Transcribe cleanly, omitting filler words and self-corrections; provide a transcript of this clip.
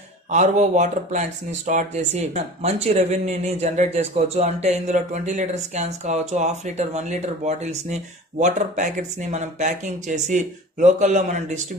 RO water ప్లాంట్స్ని start చేసి మంచి రెవెన్యూని generate చేసుకోవచ్చు. అంటే ఇందులో 20 లీటర్స్ క్యాన్స్ కావచ్చు, half litre, 1 litre బాటిల్స్ని, water ప్యాకెట్స్ని మనం ప్యాకింగ్ చేసి లోకల్లో మనం డిస్ట్రిబ్యూట్.